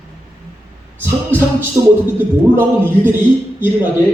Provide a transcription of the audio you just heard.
상상치도 못했던 그 놀라운 일들이 일어나게.